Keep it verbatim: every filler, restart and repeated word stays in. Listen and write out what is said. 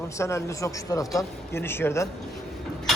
Sen elini sok şu taraftan, geniş yerden.